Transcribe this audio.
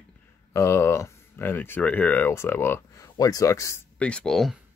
And you can see right here, I also have a White Sox baseball.